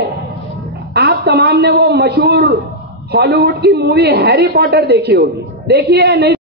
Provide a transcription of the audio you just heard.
आप तमाम ने वो मशहूर हॉलीवुड की मूवी हैरी पॉटर देखी होगी, देखी है नहीं?